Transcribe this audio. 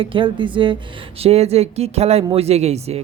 খেলতিছে, সে যে কি খেলায় মজে গেছে।